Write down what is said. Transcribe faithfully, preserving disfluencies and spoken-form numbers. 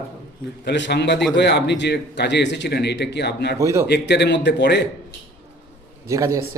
তাহলে সাংবাদিক হয়ে আপনি যে কাজে এসেছিলেন, এটা কি আপনার বৈধ? এখতিয়ারের মধ্যে পড়ে? যে কাজে এসছে।